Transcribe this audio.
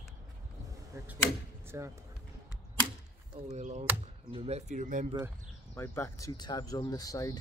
Next one, tap all the way along. And if you remember, my back two tabs on this side.